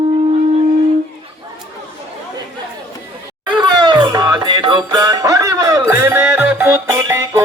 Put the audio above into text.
আমাদের প্রাণ প্রেমের পুতুলি।